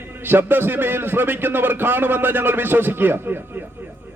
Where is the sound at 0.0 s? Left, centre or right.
Right.